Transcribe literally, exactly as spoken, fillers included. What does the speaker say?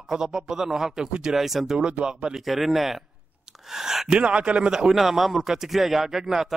Qodobo badan oo halkan ku jira aysan dowladdu aqbali karin. Dhinaca kale, madaxweynaha maamulka Tigreega Gagnata.